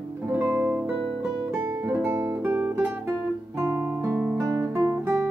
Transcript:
(no speech)